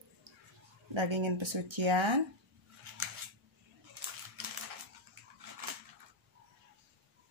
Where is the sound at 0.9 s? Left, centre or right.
Right.